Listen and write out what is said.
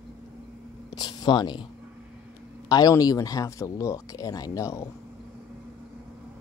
It's funny. I don't even have to look, and I know.